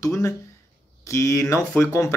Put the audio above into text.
Tuna que não foi comprada.